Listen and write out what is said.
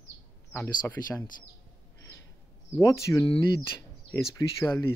and it's sufficient. What you need a spiritualist.